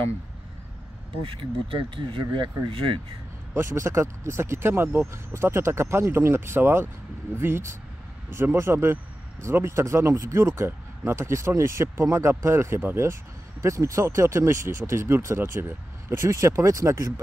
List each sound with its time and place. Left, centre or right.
1.2 s speech: right
3.5 s speech: right